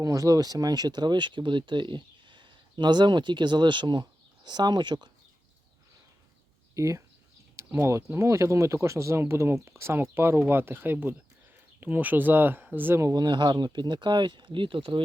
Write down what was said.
По можливості менше травички буде йти. І на зиму тільки залишимо самочок і молодь. Ну, молодь, я думаю, також на зиму будемо самок парувати, хай буде. Тому що за зиму вони гарно підникають, літо травички.